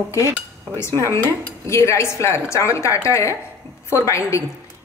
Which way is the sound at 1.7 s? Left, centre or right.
Left.